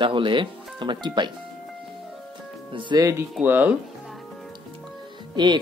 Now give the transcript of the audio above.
তাহলে আমরা কি পাই? Z equal a।